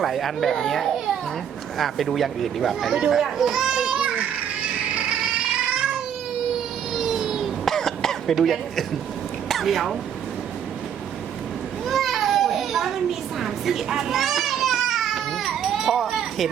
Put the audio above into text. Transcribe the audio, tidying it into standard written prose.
หลายอันแบบเนี้ย อ่ะไปดูอย่างอื่นดีกว่า ไปดูอย่างอื่นไปอีก ไปดูอย่างอื่น เดี๋ยว โอ้ยบ้านมันมี3-4 อันแล้ว พ่อเห็น